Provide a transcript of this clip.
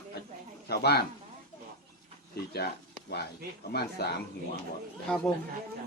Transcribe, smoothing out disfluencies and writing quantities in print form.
ชาวบ้าน ที่จะไหว้ประมาณสามหัวบ่ ครับผม